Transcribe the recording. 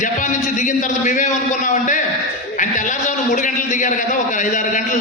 Japan నుంచి దిగిన తర్వాత మేమేమనుకున్నామంటే, ఆయన తెల్లారుజామున 3 గంటలు దిగారు కదా, ఒక 5-6 గంటలు.